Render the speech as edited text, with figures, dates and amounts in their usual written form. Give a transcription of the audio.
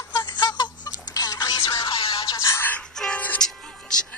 Can you please verify your address? 51.